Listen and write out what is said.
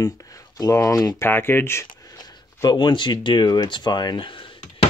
long package, but once you do, it's fine.